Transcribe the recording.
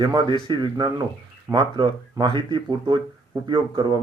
જેમાં દેશી વિજ્ઞાનનો માત્ર માહિતી પૂરતો જ ઉપયોગ કરવામાં.